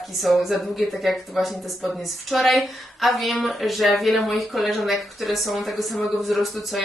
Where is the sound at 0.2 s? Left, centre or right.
Centre.